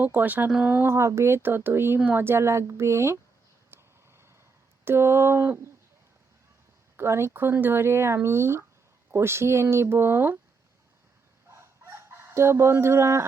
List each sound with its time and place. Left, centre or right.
0.0 s speech: right
0.9 s speech: right
3.7 s vehicle: right
4.9 s speech: right
6.9 s speech: right
11.5 s chicken: right